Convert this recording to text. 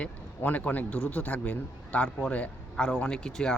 অনেক অনেক দ্রুত থাকবেন। তারপরে আরও অনেক কিছু।